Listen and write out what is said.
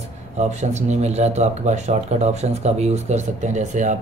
Options नहीं मिल रहा है तो आपके पास शॉर्टकट ऑप्शंस का भी यूज़ कर सकते हैं। जैसे आप